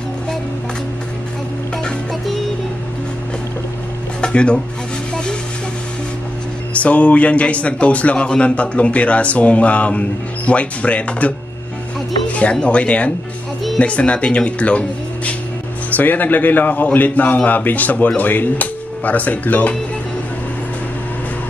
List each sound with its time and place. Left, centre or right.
4.2 s dishes: left
6.8 s speech: left
12.3 s music: left
12.6 s speech: left
16.0 s speech: left